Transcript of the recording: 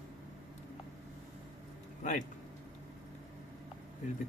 Right, we'll be